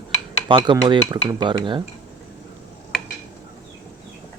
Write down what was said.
பார்க்கும் போதே எப்படி இருக்குன்னு பாருங்கள்.